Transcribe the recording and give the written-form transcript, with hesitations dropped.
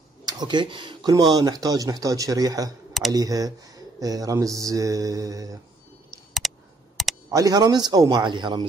Okay، كل ما نحتاج شريحة عليها رمز، عليها رمز أو ما عليها رمز.